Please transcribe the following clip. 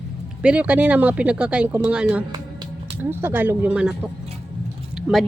Pero yung kanina mga pinagkakain ko mga ano, ano sa Tagalog yung manatok?